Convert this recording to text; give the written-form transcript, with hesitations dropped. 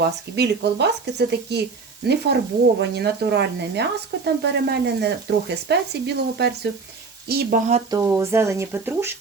Білі колбаски — це такі нефарбовані, натуральне м'яско там перемелене, трохи спецій, білого перцю і багато зелені петрушки.